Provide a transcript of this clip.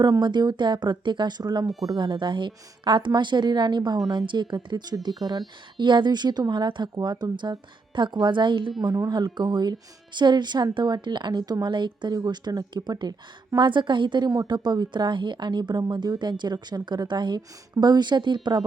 ब्रह्मदेव त्या प्रत्येक अश्रूला मुकुट घालत आहे. आत्मा, शरीर आणि भावनांचे एकत्रित शुद्धीकरण. या दिवशी तुम्हाला थकवा, तुमचा थकवा जाईल म्हणून हलकं होईल. शरीर शांत वाटेल आणि तुम्हाला एकतरी गोष्ट नक्की पटेल. माझं काहीतरी मोठं पवित्र आहे आणि ब्रह्मदेव त्यांचे रक्षण करत आहे. भविष्यातील प्रभाव.